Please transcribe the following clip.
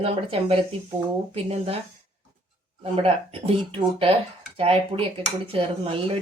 നമ്മുടെ ചെമ്പരത്തി പൂവ്, പിന്നെന്താ നമ്മുടെ ബീറ്റ്റൂട്ട്, ചായപ്പൊടിയൊക്കെ കൂടി ചേർന്ന് നല്ലൊരു.